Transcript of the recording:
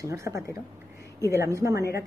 Señor Zapatero y de la misma manera.